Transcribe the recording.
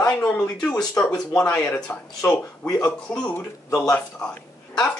I normally do is start with one eye at a time. So we occlude the left eye. After